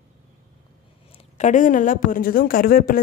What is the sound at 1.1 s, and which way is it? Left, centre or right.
Speech, left.